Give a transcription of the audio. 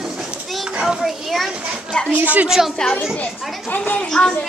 Thing over here that You should jump out of it. And then.